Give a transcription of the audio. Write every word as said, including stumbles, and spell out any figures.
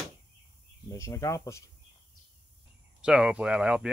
Mission accomplished. So hopefully that'll help you.